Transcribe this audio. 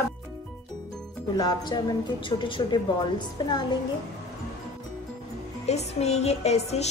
गुलाब जामुन के छोटे छोटे बॉल्स बना लेंगे। इसमें ये ऐसे।